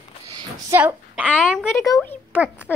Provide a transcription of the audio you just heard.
So I'm gonna go eat breakfast.